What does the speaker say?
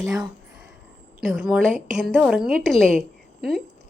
നൂർമോളെ, എന്താ ഉറങ്ങിയിട്ടില്ലേ?